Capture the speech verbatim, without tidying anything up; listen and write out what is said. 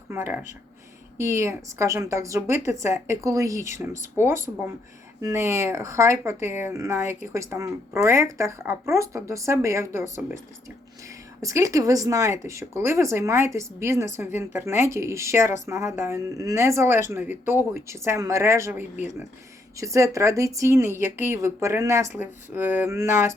Мережах. І, скажімо так, зробити це екологічним способом, не хайпати на якихось там проєктах, а просто до себе як до особистості. Оскільки ви знаєте, що коли ви займаєтесь бізнесом в інтернеті, і ще раз нагадаю, незалежно від того, чи це мережевий бізнес, чи це традиційний, який ви перенесли на